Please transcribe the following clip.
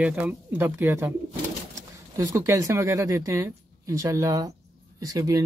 गया था, दब गया था। तो इसको कैल्शियम वगैरह देते हैं इंशाल्लाह इसके भी।